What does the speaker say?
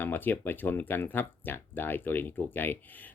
มาเทียบมาชนกันครับจะได้ตัวเลขที่ถูกใจ